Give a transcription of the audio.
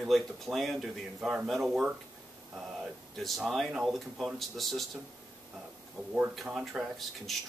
Formulate the plan, do the environmental work, design all the components of the system, award contracts, construct.